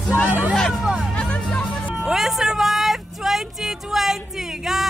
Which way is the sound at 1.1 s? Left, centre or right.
Centre.